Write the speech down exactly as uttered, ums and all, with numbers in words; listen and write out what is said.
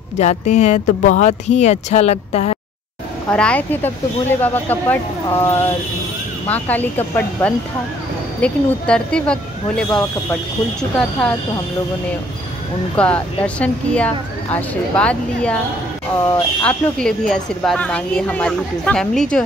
जाते हैं तो बहुत ही अच्छा लगता है। और आए थे तब तो भोले बाबा का पट और माँ काली का पट बंद था, लेकिन उतरते वक्त भोले बाबा का पट खुल चुका था, तो हम लोगों ने उनका दर्शन किया, आशीर्वाद लिया और आप लोग के लिए भी आशीर्वाद मांगे। हमारी यूट्यूब फैमिली जो।